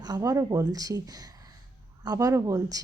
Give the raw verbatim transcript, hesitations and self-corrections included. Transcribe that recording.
আবারও বলছি, আবারও বলছি।